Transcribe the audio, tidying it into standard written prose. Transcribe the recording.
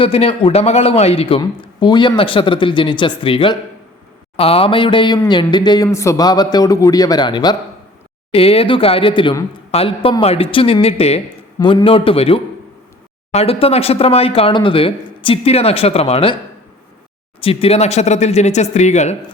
ത്തിന് ഉടമകളുമായിരിക്കും പൂയം നക്ഷത്രത്തിൽ ജനിച്ച സ്ത്രീകൾ. ആമയുടെയും ഞണ്ടിന്റെയും സ്വഭാവത്തോടു കൂടിയവരാണിവർ. ഏതു കാര്യത്തിലും അല്പം മടിച്ചു നിന്നിട്ടേ മുന്നോട്ട് വരൂ. അടുത്ത നക്ഷത്രമായി കാണുന്നത് ചിത്തിര നക്ഷത്രമാണ്. ചിത്തിര നക്ഷത്രത്തിൽ ജനിച്ച സ്ത്രീകൾ.